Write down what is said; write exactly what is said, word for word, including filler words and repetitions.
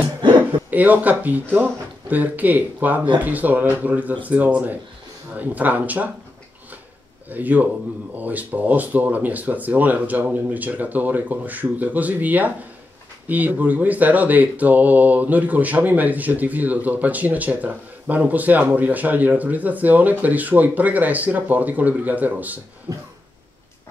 E ho capito perché quando ho chiesto la naturalizzazione in Francia, io ho esposto la mia situazione, ero già un ricercatore conosciuto e così via, il pubblico ministero ha detto: noi riconosciamo i meriti scientifici del dottor Pancino, eccetera, ma non possiamo rilasciargli la naturalizzazione per i suoi pregressi rapporti con le Brigate Rosse.